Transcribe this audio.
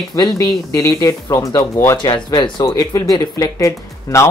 It will be deleted from the watch as well. So it will be reflected now.